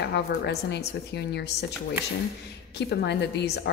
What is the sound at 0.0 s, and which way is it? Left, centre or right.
Speech, left.